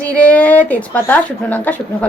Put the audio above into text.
জিরে, তেজপাতা, শুকনো লঙ্কা, শুকনো।